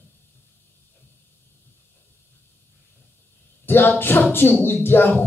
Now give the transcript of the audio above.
They attract you with their.